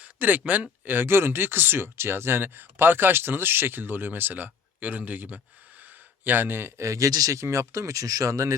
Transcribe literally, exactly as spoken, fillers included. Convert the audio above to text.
Direktmen e, görüntüyü kısıyor cihaz. Yani parkı açtığınızda şu şekilde oluyor mesela, göründüğü gibi. Yani e, gece çekim yaptığım için şu anda net.